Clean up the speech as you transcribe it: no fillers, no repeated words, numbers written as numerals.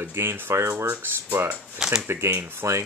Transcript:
Gain Fireworks, but I think the Gain Fling.